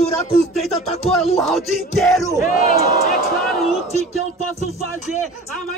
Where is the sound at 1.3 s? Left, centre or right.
Centre.